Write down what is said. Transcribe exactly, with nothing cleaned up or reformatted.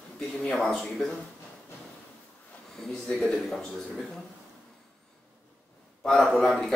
Υπήρχε μία ομάδα στο γήπεδο. Εμείς δεν κατεβήκαμε στο δεύτερο ημίχρονο. Πάρα πολλά αμυντικά.